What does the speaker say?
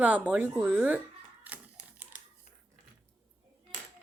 머리굴.